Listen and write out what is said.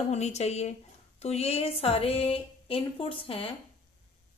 होनी चाहिए। तो ये सारे इनपुट्स हैं।